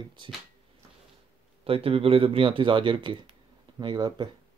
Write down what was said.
Tady ty by byly dobrý na ty záděrky. Nejlépe.